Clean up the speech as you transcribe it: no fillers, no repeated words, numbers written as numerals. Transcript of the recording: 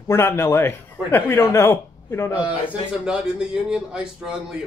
We're not in LA. We don't know. We don't know. Since I'm not in the union, I strongly